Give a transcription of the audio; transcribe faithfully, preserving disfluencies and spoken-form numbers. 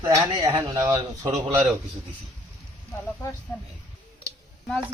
তো এখানে এখন আবার ছোট পোলারেও কিছু দিছি। ভালো করছেন। মাছ।